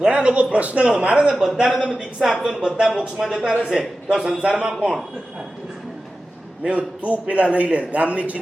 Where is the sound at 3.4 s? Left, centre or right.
Right.